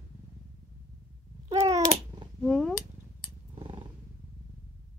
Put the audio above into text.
응?